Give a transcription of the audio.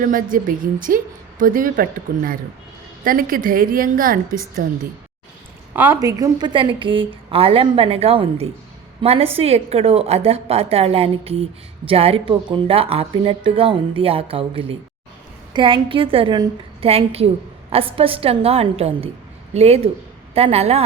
మధ్య బిగించి పొదివి పట్టుకున్నారు. తనకి ధైర్యంగా అనిపిస్తోంది. ఆ బిగింపు తనకి ఆలంబనగా ఉంది. మనసు ఎక్కడో అధఃపాతాళానికి జారిపోకుండా ఆపినట్టుగా ఉంది ఆ కౌగిలి. Thank you Tarun, thank you అస్పష్టంగా అంటోంది. లేదు, తనలా.